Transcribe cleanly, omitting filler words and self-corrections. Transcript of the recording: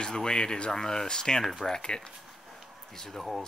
Is the way it is on the standard bracket. These are the holes.